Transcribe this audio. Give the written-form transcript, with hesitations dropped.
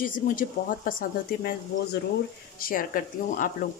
चीज़ें मुझे बहुत पसंद होती है मैं वो ज़रूर शेयर करती हूँ आप लोग।